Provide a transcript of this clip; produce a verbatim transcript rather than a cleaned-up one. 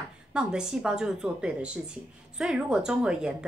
那我们的细胞就会做对的事情。所以如果中耳炎的